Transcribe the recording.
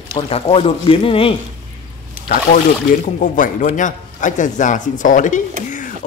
Con cá koi đột biến này này. Cá koi đột biến không có vảy luôn nhá. Ách chà già xịn sò đấy.